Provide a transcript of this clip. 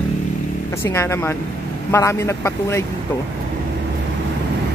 Kasi nga naman, marami nagpatunay dito.